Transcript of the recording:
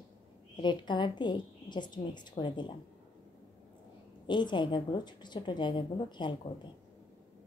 Red colour দিয়ে just mixed করে দিলাম। এই জায়গাগুলো, ছোট ছোট জায়গাগুলো খেয়াল করবে।